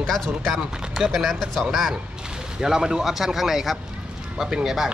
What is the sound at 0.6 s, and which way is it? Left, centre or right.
Speech, centre.